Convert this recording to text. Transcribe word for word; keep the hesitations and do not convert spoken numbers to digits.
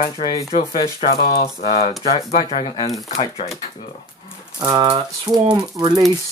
Sanctuary, Drillfish, Stratos, uh, Dra Black Dragon, and Kite Drake. Ugh. Uh, Swarm, Release.